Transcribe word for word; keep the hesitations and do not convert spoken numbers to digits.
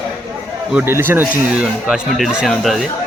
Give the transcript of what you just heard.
ఓ deletion వచ్చింది చూడండి, Kashmir deletion అంటారు అది.